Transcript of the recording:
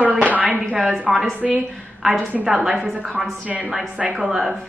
Totally fine, because honestly, I just think that life is a constant like cycle of